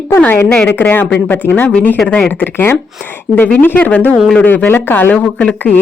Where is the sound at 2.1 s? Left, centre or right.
Left.